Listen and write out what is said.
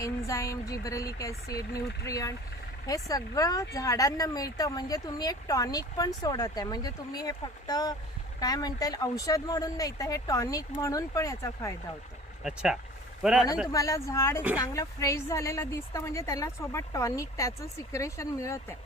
Enzyme, gibberellic acid, nutrient हे सगळं झाडांना मिळतं. म्हणजे तुम्ही एक टॉनिक पण सोडत आहे. म्हणजे तुम्ही हे फक्त काय म्हणता येईल औषध म्हणून नाही, तर हे टॉनिक म्हणून पण याचा फायदा होतो. अच्छा, बरं. म्हणून तुम्हाला झाड चांगलं फ्रेश झालेलं दिसतं, म्हणजे त्याला सोबत टॉनिक त्याचं सिक्रेशन मिळत आहे.